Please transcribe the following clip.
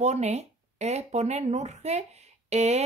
Pone Nurge.